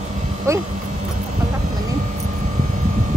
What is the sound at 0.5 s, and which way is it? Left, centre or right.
Speech, centre.